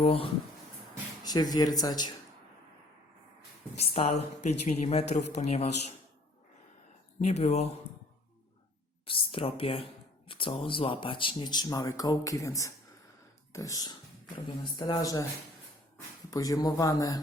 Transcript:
Się wwiercać w stal 5 mm, ponieważ nie było w stropie w co złapać. Nie trzymały kołki, więc też robione stelaże, poziomowane.